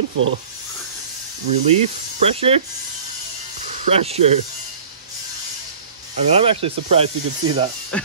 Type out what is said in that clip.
Relief pressure, pressure. I mean, I'm actually surprised you could see that.